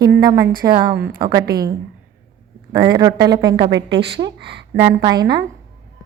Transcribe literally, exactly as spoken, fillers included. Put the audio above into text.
కింద మంచిగా ఒకటి రొట్టెల పెంక పెట్టేసి దానిపైన.